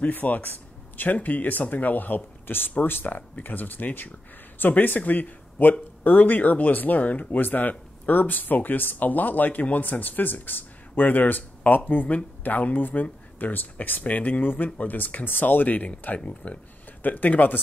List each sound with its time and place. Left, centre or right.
0.0 s speech: left